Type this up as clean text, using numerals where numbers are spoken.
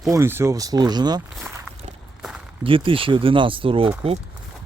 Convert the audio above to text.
Повністю обслужена. 2011 року.